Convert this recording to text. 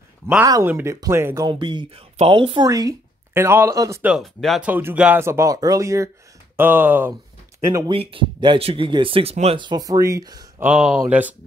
My unlimited plan gonna be for free and all the other stuff that I told you guys about earlier in the week that you can get 6 months for free. That's